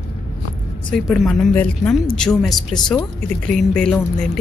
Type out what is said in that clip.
So ఇప్పుడు మనం వెళ్తున్నాం జూమ్ ఎస్ప్రెసో. ఇది గ్రీన్ బేలో ఉందండి.